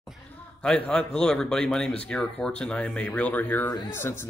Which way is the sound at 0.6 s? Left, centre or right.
Centre.